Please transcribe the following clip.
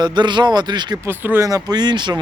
Держава трішки построєна по-іншому.